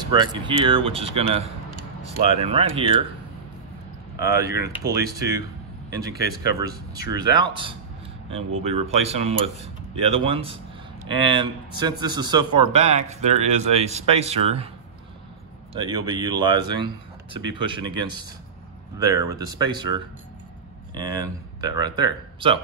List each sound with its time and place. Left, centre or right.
0.1 s speech: centre
4.2 s speech: centre
7.1 s speech: centre
15.8 s speech: centre